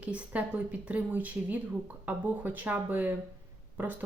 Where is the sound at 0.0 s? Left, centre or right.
Right.